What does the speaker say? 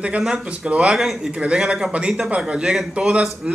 Este canal, pues que lo hagan y que le den a la campanita para que les lleguen todas.